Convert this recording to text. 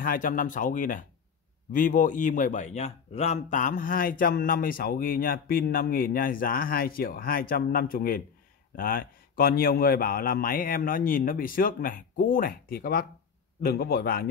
256 GB này. Vivo Y17 nha, RAM 8 256 GB nha, pin 5000 nha, giá 2.250.000. Đấy. Còn nhiều người bảo là máy em nó nhìn nó bị xước này, cũ này thì các bác đừng có vội vàng.